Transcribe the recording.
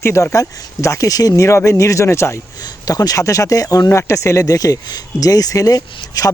দরকার যাকে সে নীরবে নির্জনে চায়। তখন সাথে সাথে অন্য একটা ছেলে দেখে, যেই ছেলে সব।